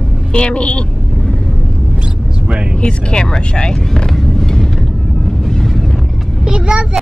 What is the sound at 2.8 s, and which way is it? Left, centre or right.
Speech, left.